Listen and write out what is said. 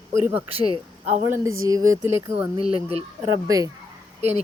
ഒരു പക്ഷേ അവൾ എന്റെ ജീവിതത്തിലേക്ക് വന്നില്ലെങ്കിൽ റബ്ബേ, എനിക്ക്.